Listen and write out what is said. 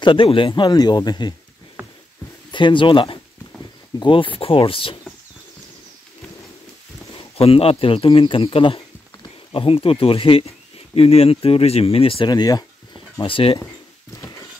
Tla deuh leh nghal a ni awm e hei. Thenzawl ah golf course hawn a tel tumin kan kal a, a hungtu tur hi Union Tourism Minister a ni a, mahse.